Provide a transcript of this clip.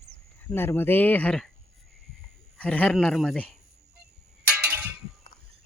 नर्मदे हर, हर हर नर्मदे.